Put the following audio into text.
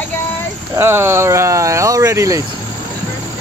Hi guys. All right, already late.